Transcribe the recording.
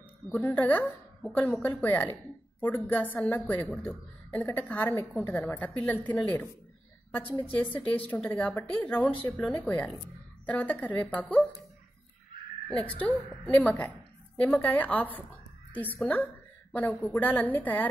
గుండ్రగా ముక్కలు ముక్కలు కోయాలి, పొడుగ్గా సన్నగా కోయకూడదు, ఎందుకంటే కారం ఎక్కువ ఉంటుంది అనమాట, పిల్లలు తినలేరు. పచ్చిమిర్చి వేస్తే టేస్ట్ ఉంటుంది కాబట్టి రౌండ్ షేప్లోనే కోయాలి. తర్వాత కరివేపాకు, నెక్స్ట్ నిమ్మకాయ హాఫ్ తీసుకున్న మనకు గుడాలన్నీ తయారు.